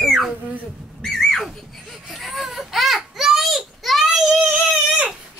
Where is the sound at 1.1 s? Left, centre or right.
Centre.